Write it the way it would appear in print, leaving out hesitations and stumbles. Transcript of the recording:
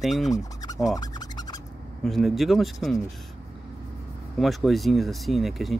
Tem um, ó, digamos que umas coisinhas assim, né, que a gente